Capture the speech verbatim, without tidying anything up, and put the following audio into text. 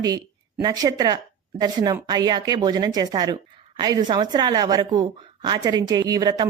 నక్షత్ర దర్శనం అయ్యాకే భోజనం చేస్తారు. ఐదు సంవత్సరాల వరకు ఆచరించే ఈ వ్రతం.